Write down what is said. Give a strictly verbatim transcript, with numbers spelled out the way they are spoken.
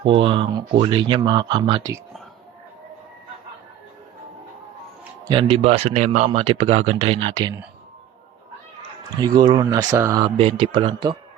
Po ang kulay niya mga kamatik. Yan, di baso na yan mga kamatik, pagagandahin natin. Siguro nasa twenty pa lang to.